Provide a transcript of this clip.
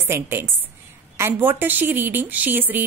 Sentence. And what is she reading? She is reading.